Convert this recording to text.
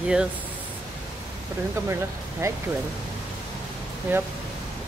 Yes. Voor de Hunkemöller. Hekwen. Yep.